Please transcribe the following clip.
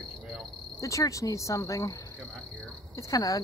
The church needs something. Come out here. It's kind of